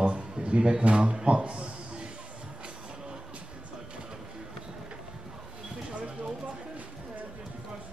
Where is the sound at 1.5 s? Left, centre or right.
Right.